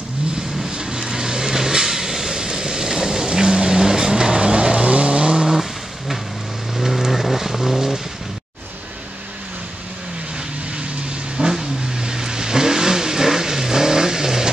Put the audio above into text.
(no speech)